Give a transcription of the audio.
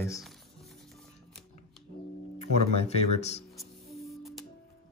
One of my favorites.